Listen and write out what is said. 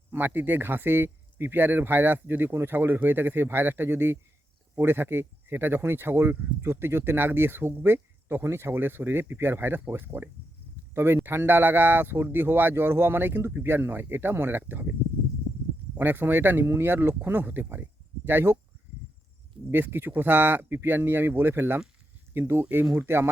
মাটিতে ঘাসে পিপিআরের ভাইরাস যদি কোনো ছাগলের হয়ে থাকে, সেই ভাইরাসটা যদি পড়ে থাকে, সেটা যখনই ছাগল চড়তে চড়তে নাক দিয়ে শুকবে, তখনই ছাগলের শরীরে পিপিআর ভাইরাস প্রবেশ করে। তবে ঠান্ডা লাগা, সর্দি হওয়া, জ্বর হওয়া মানেই কিন্তু পিপিআর নয়, এটা মনে রাখতে হবে। অনেক সময় এটা নিউমোনিয়ার লক্ষণও হতে পারে। যাই হোক, বেশ কিছু কথা পিপিআর নিয়ে আমি বলে ফেললাম, কিন্তু এই মুহূর্তে আমার।